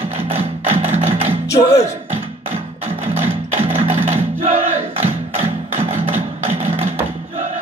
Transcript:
Joyce!